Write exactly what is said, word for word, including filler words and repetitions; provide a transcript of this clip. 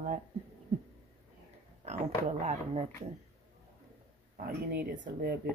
Lot. I don't put a lot of nothing. All you need is a little bit.